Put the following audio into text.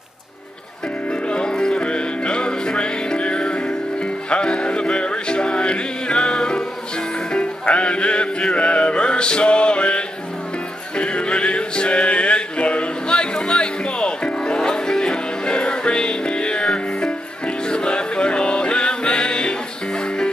Rudolph the red-nosed reindeer had a very shiny nose, and if you ever saw it, you would even say it glows like a light bulb. All the other reindeer used to laugh and call him names.